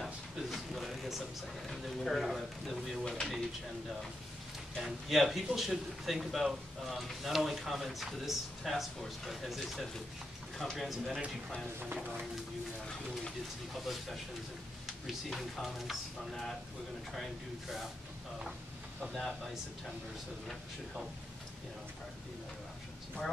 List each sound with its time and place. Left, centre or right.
0.0 s a sound: centre
1.7 s speech: centre
4.7 s speech: centre
11.8 s speech: right
15.2 s speech: centre
19.1 s speech: centre